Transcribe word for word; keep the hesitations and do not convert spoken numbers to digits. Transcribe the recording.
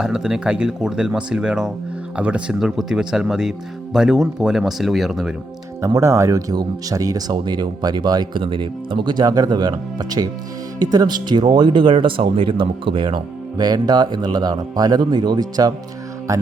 ഉദാഹരണത്തിന് കയ്യിൽ കൂടുതൽ മസിൽ വേണോ? അവിടെ സിന്ദൂർ കുത്തിവെച്ചാൽ മതി, ബലൂൺ പോലെ മസിൽ ഉയർന്നു വരും. നമ്മുടെ ആരോഗ്യവും ശരീര സൗന്ദര്യവും പരിപാലിക്കുന്നതിന് നമുക്ക് ജാഗ്രത വേണം. പക്ഷേ ഇത്തരം സ്റ്റിറോയിഡുകളുടെ സൗന്ദര്യം നമുക്ക് വേണോ? വേണ്ട എന്നുള്ളതാണ്. പലതും നിരോധിച്ച.